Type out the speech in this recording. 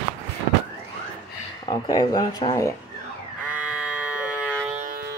Okay, we're gonna try it.